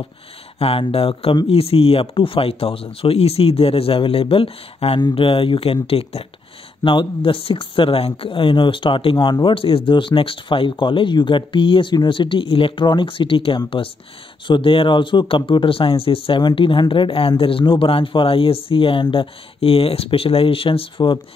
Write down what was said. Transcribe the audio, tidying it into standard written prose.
And come ECE up to 5,000. So ECE there is available, and you can take that. Now the sixth rank, starting onwards is those next five college. You get PES University Electronic City Campus. So there also computer science is 1700, and there is no branch for ISC and specializations for.